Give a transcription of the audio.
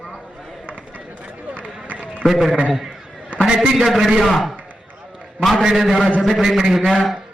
Wait பண்ணுங்க. அண்ணே, team card ரெடியா? மாத்திரையில இருந்து யாராவது சேர்ந்து கிளைம் பண்ணிக்கோங்க.